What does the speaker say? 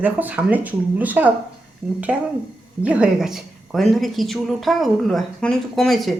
দেখো সামনে চুলগুলো সব উঠে এখন ইয়ে হয়ে গেছে। কদিন ধরে কি চুল উঠলো, এখন একটু কমেছে।